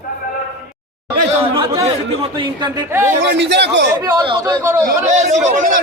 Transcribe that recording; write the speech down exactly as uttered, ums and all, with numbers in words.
প্রতিশ্রুতি মতো ইন্টারনেট। ওগুলো নিচে রাখো। করো।